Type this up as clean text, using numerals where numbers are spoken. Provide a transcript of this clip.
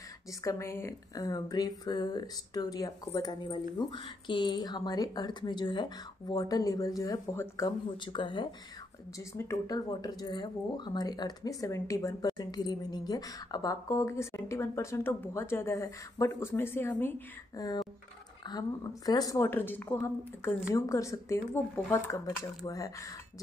जिसका मैं brief story आपको बताने वाली हूँ कि हमारे अर्थ में जो है वाटर लेवल जो है बहुत कम हो चुका है, जिसमें टोटल वाटर जो है वो हमारे अर्थ में 71% ही रिमेनिंग है। अब आप कहोगे कि 71% तो बहुत ज़्यादा है, बट उसमें से हम फ्रेश वाटर जिनको हम कंज्यूम कर सकते हैं वो बहुत कम बचा हुआ है।